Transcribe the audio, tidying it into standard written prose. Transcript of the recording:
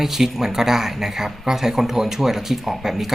คลิกมันก็ได้นะครับ ก็ใช้ Ctrl ช่วยแล้วคลิกออกแบบนี้ก็